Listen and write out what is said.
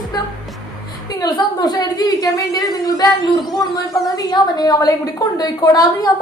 നിങ്ങൾ സന്തോഷമായിട്ട് ജീവിക്കാൻ വേണ്ടി നിങ്ങൾ ബാംഗ്ലൂർക്ക് പോകണമെന്ന് പറഞ്ഞാൽ നീ അവനെ അവളെയും കൂടി കൊണ്ടുപോയിക്കോടാന്ന് ഞാൻ.